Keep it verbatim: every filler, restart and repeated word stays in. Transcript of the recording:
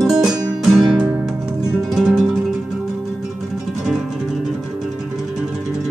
(no speech)